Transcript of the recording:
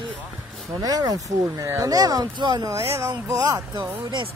Non era un fulmine. Non era un tuono, era un boato, un.